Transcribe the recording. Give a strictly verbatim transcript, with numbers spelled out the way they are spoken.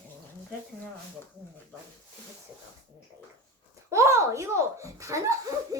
음, 그렇다면 이게 머리 들을 수가 없습니다. 이거. 어, 이거 단어.